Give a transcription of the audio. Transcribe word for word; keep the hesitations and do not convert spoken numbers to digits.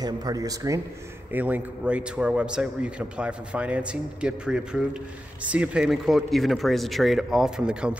Hand part of your screen, a link right to our website where you can apply for financing, get pre-approved, see a payment quote, even appraise a trade, all from the comfort.